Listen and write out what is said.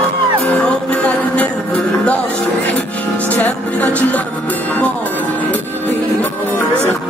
Hold me like I never lost your patience. Tell me that you love me more than hate me all the time.